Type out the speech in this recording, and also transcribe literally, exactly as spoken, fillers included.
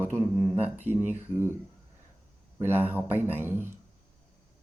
กระตุ้นณที่นี้คือ เวลาเราไปไหน